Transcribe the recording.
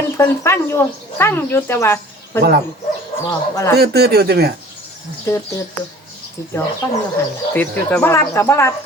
เพิ่นฟังอยู่ฟังอยู่แต่ว่าเพิ่น บ่รับ บ่รับ ตื้อตื้อเดียวติแม่ ตืดตืดอยู่สิจอฟังอยู่หั่นล่ะ ติดอยู่แต่ บ่รับก็บ่รับ